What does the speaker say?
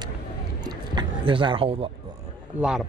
There's not a whole lot of